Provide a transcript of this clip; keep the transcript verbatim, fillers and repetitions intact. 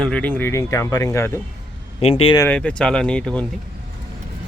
Reading reading tampering కాదు. Interior అయితే చాలా నీట్గా ఉంది.